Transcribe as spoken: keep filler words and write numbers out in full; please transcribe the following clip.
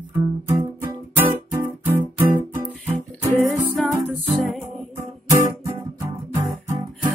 It's not the same.